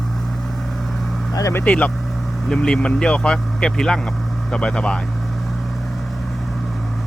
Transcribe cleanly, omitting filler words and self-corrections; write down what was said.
น่าจะไม่ติดหรอก ริมๆมันเดียวค่อยเก็บทีหลังครับ สบายๆ